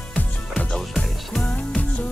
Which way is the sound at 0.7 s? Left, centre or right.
Centre.